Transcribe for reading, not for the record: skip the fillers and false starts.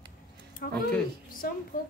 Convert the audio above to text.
How come some Pokemon?